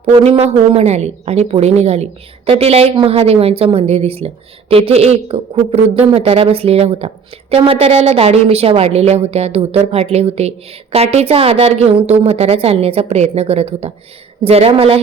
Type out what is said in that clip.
पौर्णिमा हो म्हणाली आणि पुढे निघाली तर तिला एक महादेवांचं मंदिर दिसलं. तेथे एक खूप वृद्ध म्हातारा बसलेला होता. त्या म्हाताऱ्याला दाढी मिशा वाढलेल्या होत्या, धोतर फाटले होते. काठीचा आधार घेऊन तो म्हातारा चालण्याचा प्रयत्न करत होता. जरा मला.